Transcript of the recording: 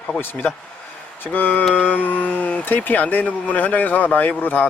하고 있습니다. 지금 테이핑 안 돼 있는 부분은 현장에서 라이브로 다.